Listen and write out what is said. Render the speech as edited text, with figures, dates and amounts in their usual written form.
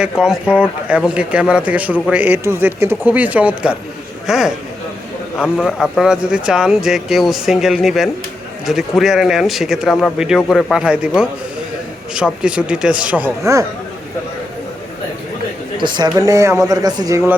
Comfort এবং কি camera থেকে শুরু করে A to Z কিন্তু খুবই চমৎকার। হ্যাঁ, আপনারা যদি চান যে কেউ সিঙ্গেল নেবেন, যদি কুরিয়ারে নেন, সেক্ষেত্রে আমরা ভিডিও করে পাঠাই দিব সব কিছু ডিটেলস সহ। হ্যাঁ, তো 7-এ আমাদের কাছে যেগুলো।